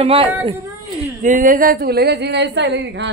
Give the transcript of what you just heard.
जैसा तू लगा जीना ऐसा ही लगी।